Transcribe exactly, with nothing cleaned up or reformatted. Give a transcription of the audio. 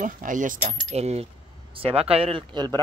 Ahí está. El, se va a caer el, el brazo.